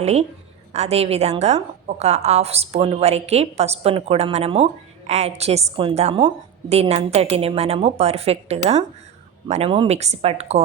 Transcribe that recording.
అదేవిధంగా ఒక half spoon వరకు పసుపును కూడా మనము యాడ్ చేసుకుందాము. దీన్ని అంతటిని మనము పర్ఫెక్ట్గా మనము మిక్సీ పట్టుకోవాలి.